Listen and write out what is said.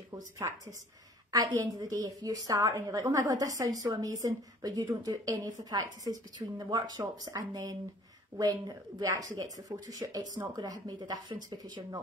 Clothes practice. At the end of the day, if you start and you're like, oh my god, this sounds so amazing, but you don't do any of the practices between the workshops, and then when we actually get to the photo shoot, it's not going to have made a difference because you're not